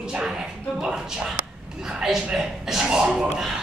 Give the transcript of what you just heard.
Dziarek do Borcia. Pojechaliśmy na siłownię.